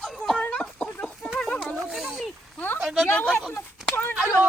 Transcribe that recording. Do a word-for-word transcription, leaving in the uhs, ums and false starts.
पाळणा, तुझं पाळणा हलवते ना मी. हं? या वयात तुला पाळणा.